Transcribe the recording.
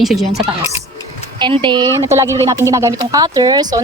Siya dyan sa taas. And then, ito lagi rin natin ginagamit yung cutter. So,